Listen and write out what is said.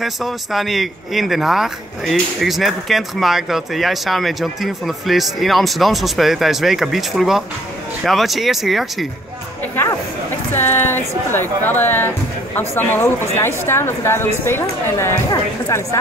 Gestel, we staan hier in Den Haag. Er is net bekendgemaakt dat jij samen met Jantine van der Vlist in Amsterdam zal spelen tijdens WK Beachvolleybal. Ja, wat is je eerste reactie? Ja, gaaf. Echt superleuk. We hadden Amsterdam al hoog op ons lijstje staan, dat we daar wilden spelen. En ja, uiteindelijk staan.